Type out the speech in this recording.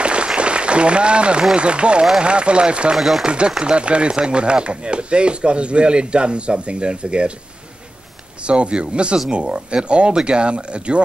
To a man who was a boy half a lifetime ago predicted that very thing would happen. Yeah, but Dave Scott has really done something, don't forget. So have you. Mrs. Moore, it all began at your